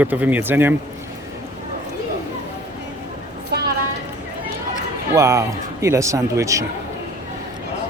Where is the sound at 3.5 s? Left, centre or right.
Right.